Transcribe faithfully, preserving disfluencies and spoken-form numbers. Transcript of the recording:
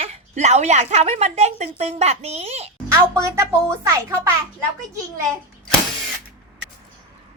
เราอยากทำให้มันเด้งตึงๆแบบนี้ เอาปืนตะปูใส่เข้าไป แล้วก็ยิงเลย